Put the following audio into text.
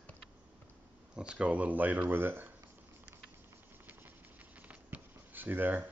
Let's go a little lighter with it. See there?